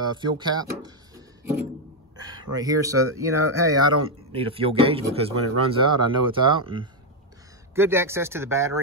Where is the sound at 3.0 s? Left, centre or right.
Right.